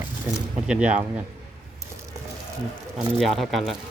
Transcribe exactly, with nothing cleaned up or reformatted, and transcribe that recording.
เป็นหัวเทียนยาวเหมือนกัน อันนี้ยาวเท่ากันละ